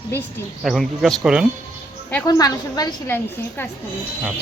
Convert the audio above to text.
বৃষ্টি। এখন কি কাজ করেন? এখন মানুষের বাড়ি সেলাই মেশিনের কাজ করি। আচ্ছা।